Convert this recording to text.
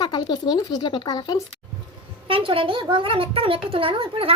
కలిపేసి నేను ఫ్రిడ్జ్లో పెట్టుకోవాలి ఫ్రెండ్స్. ఫ్రెండ్స్ చూడండి, గోంగూర మెత్తగా మెత్తుతున్నాను. ఇప్పుడు.